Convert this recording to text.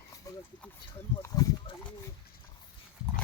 बघा किती छान वातावरण आहे.